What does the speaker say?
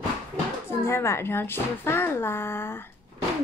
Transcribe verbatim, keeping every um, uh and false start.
今天晚上吃饭啦。